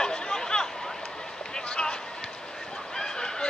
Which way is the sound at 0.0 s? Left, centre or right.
Centre.